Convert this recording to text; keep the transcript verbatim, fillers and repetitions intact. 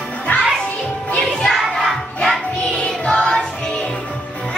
Наші дівчата, як квіточки.